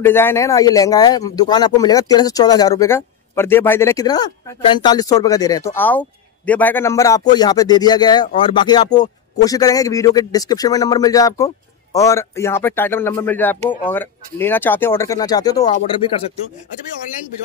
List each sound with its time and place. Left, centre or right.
0.0 s speech: centre